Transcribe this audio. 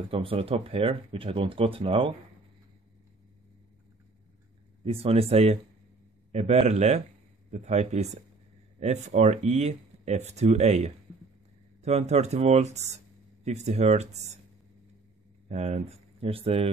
That comes on the top here, which I don't got now. This one is a Eberle. The type is FRE F2A. 230 volts, 50 hertz, and here's the